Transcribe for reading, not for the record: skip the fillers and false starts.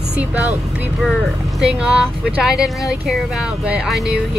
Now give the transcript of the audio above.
Seatbelt beeper thing off, which I didn't really care about, but I knew he